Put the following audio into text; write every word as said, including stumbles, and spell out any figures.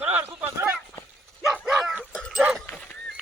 પકડો, હરખું પકડો.